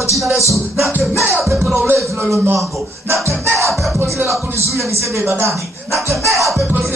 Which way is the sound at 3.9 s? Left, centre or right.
Right.